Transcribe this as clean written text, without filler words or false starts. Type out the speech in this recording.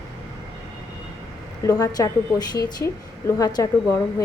লোহার চাটু বসিয়েছি, লোহার চাটু গরম হয়ে।